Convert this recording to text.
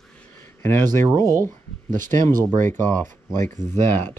And as they roll, the stems will break off like that.